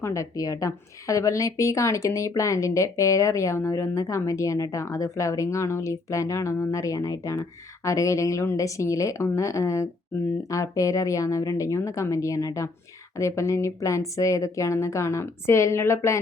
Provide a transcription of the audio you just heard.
Contact ചെയ്യുക കേട്ടോ. അതേപോലെ തന്നെ ഇപ്പോൾ ഈ കാണിക്കുന്ന ഈ പ്ലാന്റിന്റെ പേരറിയാവുന്നവരൊന്ന് കമൻറ്റ് ചെയ്യണം കേട്ടോ. അത് ഫ്ലവറിങ് ആണോ ലീഫ് പ്ലാന്റ് ആണോ എന്നൊന്ന് അറിയാനായിട്ടാണ്. ആരുടെ കയ്യിലെങ്കിലും ഉണ്ടെങ്കിൽ ഒന്ന് ആ പേരറിയാവുന്നവരുണ്ടെങ്കിൽ ഒന്ന് കമൻറ്റ് ചെയ്യണം കേട്ടോ. അതേപോലെ തന്നെ ഇനി പ്ലാന്റ്സ് ഏതൊക്കെയാണെന്ന് കാണാം. സെയിലിനുള്ള പ്ലാന്റ്.